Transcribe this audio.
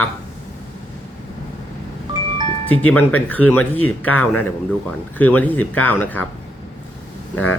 จริงๆมันเป็นคืนวันที่ 29 นะ เดี๋ยวผมดูก่อน คืนวันที่ 29 นะครับ นะฮะ